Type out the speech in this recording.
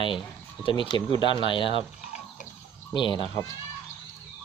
มันจะมีเข็มอยู่ด้านในนะครับ นี่นะครับ